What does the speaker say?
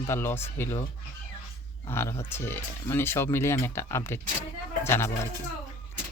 বা লস হইলো, আর হচ্ছে মানে সব মিলিয়ে আমি একটা আপডেট জানাবো আর কি।